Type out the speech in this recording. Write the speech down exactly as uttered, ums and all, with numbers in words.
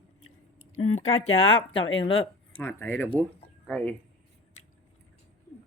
อืมกล้าจับจับเองเลย ฮอดใจเด้อบุ ไก่